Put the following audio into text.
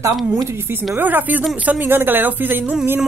Tá muito difícil mesmo. Eu já fiz, se eu não me engano, galera, eu fiz aí no mínimo.